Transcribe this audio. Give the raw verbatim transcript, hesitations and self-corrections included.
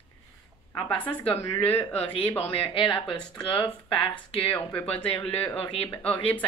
En passant, c'est comme le horrible, on met un L apostrophe parce qu'on peut pas dire le horrible. Horrible, ça.